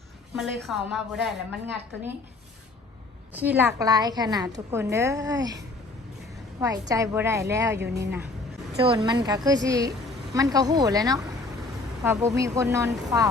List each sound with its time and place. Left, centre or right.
0.3 s a woman's voice: centre
3.6 s a woman's voice: centre
6.6 s a woman's voice: centre
7.8 s speech: right
8.9 s a woman's voice: centre